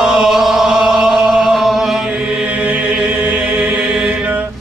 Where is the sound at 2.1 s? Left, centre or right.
Centre.